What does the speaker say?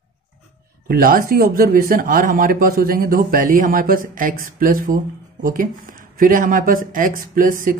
तो last he observation are हमारे पास हो जाएंगे। देखो पहले ही हमारे पास x plus 4, okay, फिर है हमारे पास x plus 6।